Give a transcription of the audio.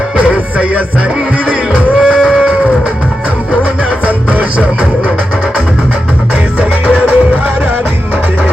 యేసయ్య సన్నిధిలో సంపూర్ణ సంతోషము, యేసయ్యను ఆరాధించే.